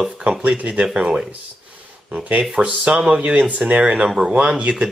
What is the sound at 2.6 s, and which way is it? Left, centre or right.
Speech, right.